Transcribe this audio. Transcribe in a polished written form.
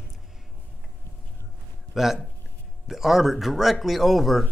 That the arbor directly over